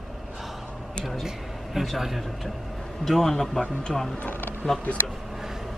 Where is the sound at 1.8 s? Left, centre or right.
Centre.